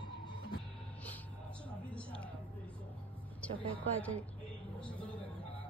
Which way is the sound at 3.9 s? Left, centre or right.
Centre.